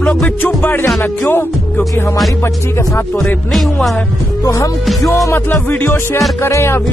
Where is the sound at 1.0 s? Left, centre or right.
Left.